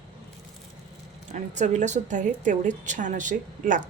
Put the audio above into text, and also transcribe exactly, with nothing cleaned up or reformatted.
आणि चवीलासुद्धा हे तेवढेच छान असे लागतात.